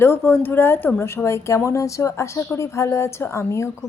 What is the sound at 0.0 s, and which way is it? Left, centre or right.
Speech, centre.